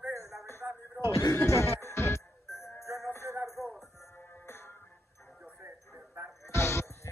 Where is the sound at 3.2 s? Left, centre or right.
Right.